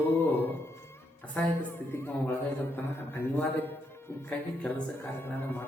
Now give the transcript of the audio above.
ಅಸಹಾಯಕ ಸ್ಥಿತಿಗೆ ಅವ ಒಳಗಾಗಿರ್ತಾನೆ. ಅನಿವಾರ್ಯಕ್ಕಾಗಿ ಕೆಲಸ ಕಾರ್ಯಗಳನ್ನು.